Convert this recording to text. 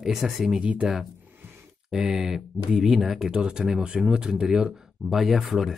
Esa semillita divina que todos tenemos en nuestro interior vaya floreciendo.